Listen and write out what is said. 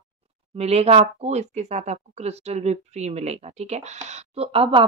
मिलेगा आपको, इसके साथ आपको क्रिस्टल भी फ्री मिलेगा, ठीक है। तो अब आप।